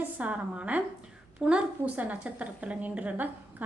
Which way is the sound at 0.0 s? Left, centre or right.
Right.